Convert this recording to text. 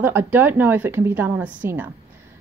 I don't know if it can be done on a Singer.